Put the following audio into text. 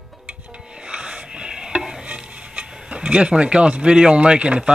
I guess when it comes to video making, if